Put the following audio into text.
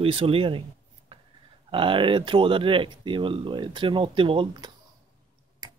Och isolering. Här är trådar direkt. Det är väl 380 volt.